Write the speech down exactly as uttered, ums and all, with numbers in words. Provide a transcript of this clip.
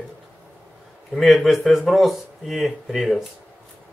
Имеют быстрый сброс и реверс.